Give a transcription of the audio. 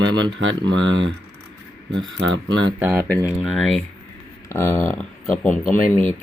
ไม้บรรทัดมานะครับ หน้าตาเป็นยังไง กับผมก็ไม่มี